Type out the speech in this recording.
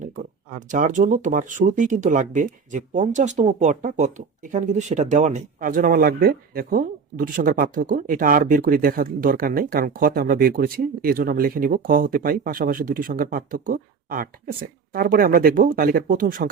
করো। আর যার জন্য তোমার শুরুতেই কিন্তু লাগবে যে 50তম পদটা কত, এখানে কিন্তু সেটা দেওয়া নেই, তার জন্য আমার লাগবে দেখো দুটি সংখ্যার পার্থক্য, এটা আর বের করে দেখার দরকার নেই কারণ খতে আমরা বের করেছি, এজন্য আমরা লিখে নিব খ হতে পাই পাশাপাশি দুটি সংখ্যার পার্থক্য 8, ঠিক আছে। তারপরে আমরা দেখব তালিকার প্রথম সংখ্যা।